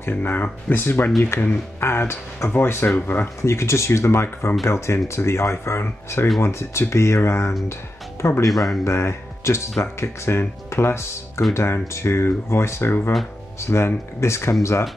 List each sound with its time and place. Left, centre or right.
0.0 s speech: left
3.4 s speech: left
8.5 s speech: centre
8.8 s speech: left